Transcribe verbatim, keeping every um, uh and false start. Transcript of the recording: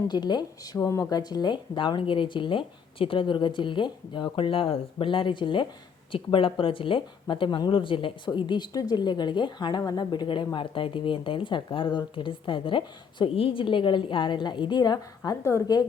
ಜಿಲ್ಲೆ, ಶಿವಮೊಗ್ಗ ಜಿಲ್ಲೆ, ದಾವಣಗೆರೆ ಜಿಲ್ಲೆ, ಚಿತ್ರದುರ್ಗ ಜಿಲ್ಲೆ, ಕೊಳ್ಳ ಬಳ್ಳಾರಿ ಜಿಲ್ಲೆ, ಚಿಕ್ಕಬಳ್ಳಾಪುರ ಜಿಲ್ಲೆ ಮತ್ತು ಮಂಗಳೂರು ಜಿಲ್ಲೆ. ಸೊ ಇದಿಷ್ಟು ಜಿಲ್ಲೆಗಳಿಗೆ ಹಣವನ್ನು ಬಿಡುಗಡೆ ಮಾಡ್ತಾ ಇದ್ದೀವಿ ಅಂತ ಹೇಳಿ ಸರ್ಕಾರದವ್ರು ತಿಳಿಸ್ತಾ ಇದ್ದಾರೆ. ಸೊ ಈ ಜಿಲ್ಲೆಗಳಲ್ಲಿ ಯಾರೆಲ್ಲ ಇದ್ದೀರಾ ಅಂಥವ್ರಿಗೆ.